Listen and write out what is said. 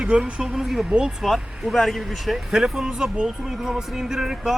Görmüş olduğunuz gibi Bolt var. Uber gibi bir şey. Telefonunuza Bolt'un uygulamasını indirerek daha